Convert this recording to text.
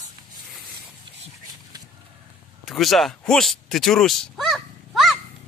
Digusa, hus, dijurus.